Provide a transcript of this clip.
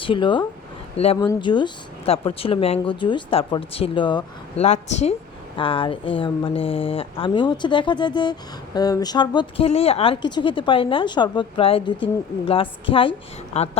ছিল lemon juice, তারপর ছিল ম্যাঙ্গো জুস, তারপর ছিল লাচ্ছি। আর মানে আমি হচ্ছে দেখা যায় যে শরবত খেলেই আর কিছু খেতে পারি না, শরবত প্রায় 2-3 গ্লাস খাই। আর।